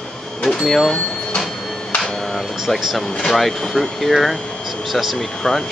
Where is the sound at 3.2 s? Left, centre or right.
Centre.